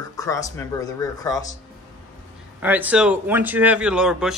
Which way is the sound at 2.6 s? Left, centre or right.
Centre.